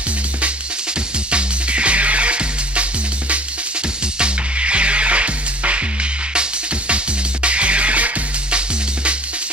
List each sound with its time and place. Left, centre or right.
1.3 s music: right
7.4 s music: right
8.5 s music: right